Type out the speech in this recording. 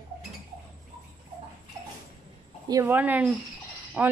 ये one and.